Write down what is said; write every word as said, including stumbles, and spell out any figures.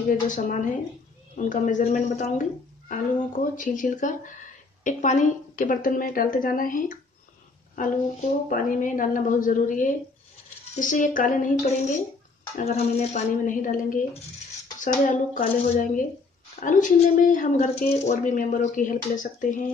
ये जो सामान है उनका मेज़रमेंट बताऊंगी। आलूओं को छील छील कर एक पानी के बर्तन में डालते जाना है। आलूओं को पानी में डालना बहुत ज़रूरी है, जिससे ये काले नहीं पड़ेंगे। अगर हम इन्हें पानी में नहीं डालेंगे तो सारे आलू काले हो जाएंगे। आलू छीलने में हम घर के और भी मेंबरों की हेल्प ले सकते हैं।